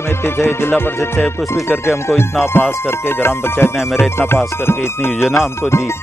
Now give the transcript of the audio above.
समिति से, जिला परिषद से कुछ भी करके हमको इतना पास करके, ग्राम पंचायत ने मेरे इतना पास करके इतनी योजना हमको दी।